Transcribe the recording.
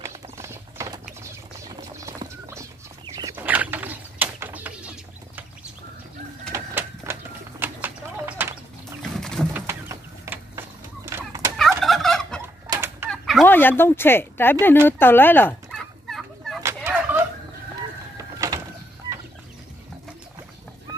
Muab yav ntoo tshem, tsam ib pliag nws tawm lawm lawm.